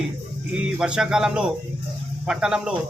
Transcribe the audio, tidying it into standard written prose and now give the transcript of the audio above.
ఈ వర్షాకాలంలో పట్టణంలో.